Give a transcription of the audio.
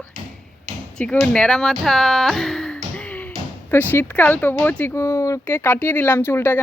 চিকুর ন্যাড়া মাথা। তো শীতকাল, তবুও চিকুকে কাটিয়ে দিলাম চুলটা।